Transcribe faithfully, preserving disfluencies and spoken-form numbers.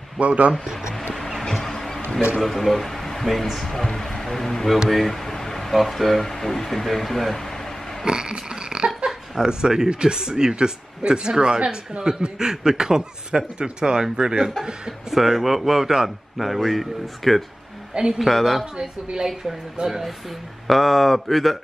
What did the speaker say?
Well done. Middle of the vlog means we'll be after what you've been doing today. Uh, so you've just you've just described the concept of time. Brilliant. So well, well done. No, we it's good. Anything Further? After this will be later on in the vlog, Yeah. I assume. Uh, that.